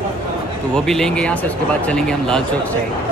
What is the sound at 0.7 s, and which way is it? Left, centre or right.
A man's voice, centre.